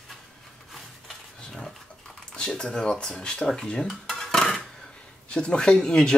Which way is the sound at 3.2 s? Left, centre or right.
Left.